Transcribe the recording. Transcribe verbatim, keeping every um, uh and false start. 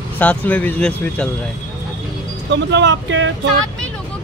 साथ में बिजनेस भी चल रहा है। तो मतलब आपके साथ में लोगों।